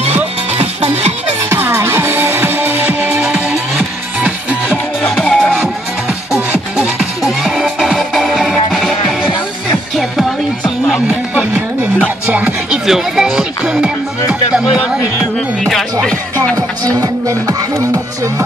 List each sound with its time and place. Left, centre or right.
1.7 s music: right
3.1 s music: centre
5.2 s music: centre
6.8 s music: centre
12.3 s music: right
12.8 s music: centre
15.6 s music: centre
16.5 s speech: right